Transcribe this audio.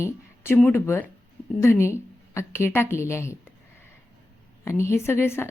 चिमूटभर धने अख्खे टाकलेले आहेत. आणि हे सगळे.